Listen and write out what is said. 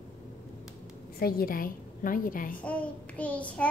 Say gì đây? Nói gì đây?